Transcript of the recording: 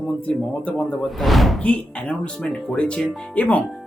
মুখ্যমন্ত্রী মমতা বন্দ্যোপাধ্যায় কি অ্যানাউন্সমেন্ট করেছেন এবং